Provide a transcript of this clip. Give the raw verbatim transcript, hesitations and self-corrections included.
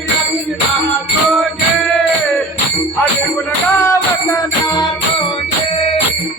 नाचोगे, हरी गुण गावत नाचोगे.